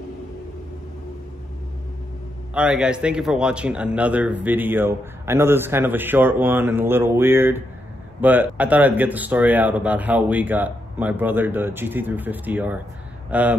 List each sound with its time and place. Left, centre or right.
2.5 s a man's voice: centre